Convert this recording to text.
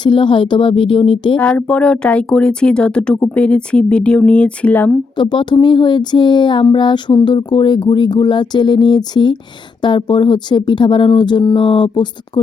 ছিল হয়তোবা ভিডিও নিতে, তারপরেও ট্রাই করেছি, যতটুকু পেরেছি ভিডিও নিয়েছিলাম। তো প্রথমেই হয়েছে আমরা সুন্দর করে ঘুড়িগুলা চেলে নিয়েছি, তারপর হচ্ছে পিঠা বানানোর জন্য প্রস্তুত।